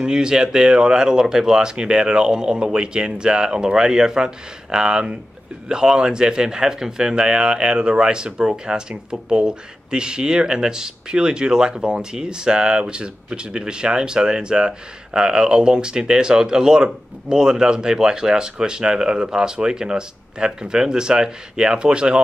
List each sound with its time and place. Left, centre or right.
0.0 s speech: centre